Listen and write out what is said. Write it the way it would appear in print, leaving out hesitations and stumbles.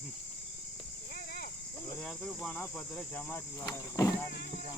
ஒரு இடத்துக்கு போனால் 10 ரூபா சமாளிச்சு வேலை இருக்குது.